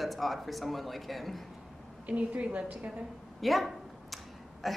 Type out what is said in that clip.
That's odd for someone like him. And you three live together? Yeah.